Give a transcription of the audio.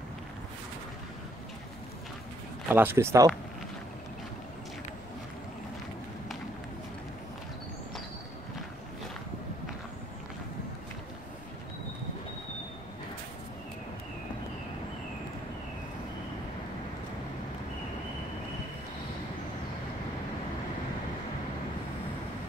Palácio Cristal.